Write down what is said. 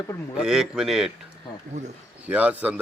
एक मिनिट. ह्या संदर्भात.